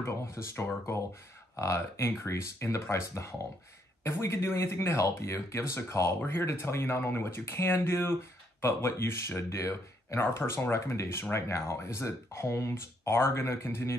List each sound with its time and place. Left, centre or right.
0.0 s speech: left